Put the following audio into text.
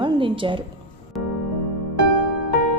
అందించారు.